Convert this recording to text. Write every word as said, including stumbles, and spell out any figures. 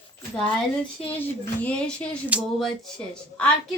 Gael শেষ, বিয়ে শেষ, বৌভাত শেষ, আর কি।